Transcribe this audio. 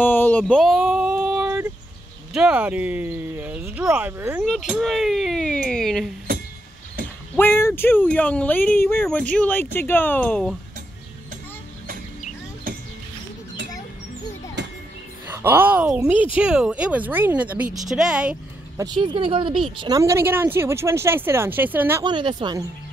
All aboard! Daddy is driving the train. Where to, young lady? Where would you like to go? Oh, me too. It was raining at the beach today, but she's going to go to the beach, and I'm going to get on too. Which one should I sit on? Should I sit on that one or this one?